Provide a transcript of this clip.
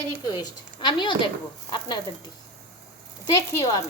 Request, আমিও দেখবো আপনাদের দেখিও আমি।